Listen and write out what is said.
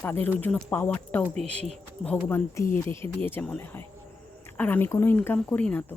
তাদের ওই জন্য পাওয়ারটাও বেশি, ভগবান দিয়ে রেখে দিয়েছে মনে হয়। আর আমি কোনো ইনকাম করি না তো।